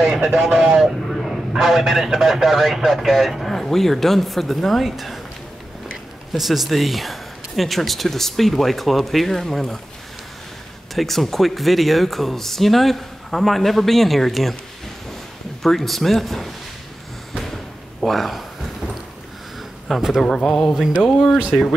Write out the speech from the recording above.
I don't know how we managed to mess that race up, guys. All right, we are done for the night. This is the entrance to the Speedway Club here. I'm gonna take some quick video because, you know, I might never be in here again. Bruton Smith. Wow. Time for the revolving doors. Here we